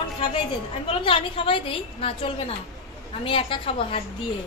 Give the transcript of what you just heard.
খাবে যে, আমি বললাম যে আমি খাবাই দেই, না চলবে না, আমি একা খাবো হাত দিয়ে।